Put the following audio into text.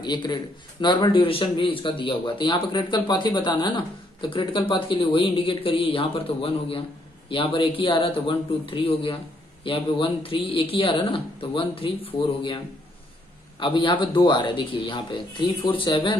ये normal duration भी इसका दिया हुआ है। तो यहाँ पर क्रिटिकल पाथ ही बताना है ना, तो क्रिटिकल पाथ के लिए वही इंडिकेट करिए। यहाँ पर तो 1 हो गया, यहाँ पर एक ही आ रहा है तो 1 2 3 हो गया, यहाँ पे 1 3 एक ही आ रहा है ना तो 1 3 4 हो गया। अब यहाँ पे 2 आ रहा है, देखिए यहाँ पे 3 4 7।